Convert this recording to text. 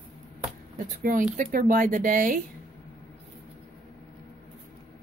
It's growing thicker by the day.